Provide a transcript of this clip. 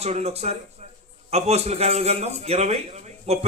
చూడండి ఒకసారి. అపోస్తలుల కార్యముల గ్రంథం 20:30.